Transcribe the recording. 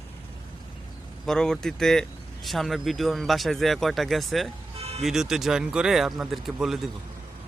পরবর্তীতে সামনের ভিডিও আমি বাসায় যেয়ে কয়টা গেছে ভিডিওতে জয়েন করে আপনাদেরকে বলে দিব।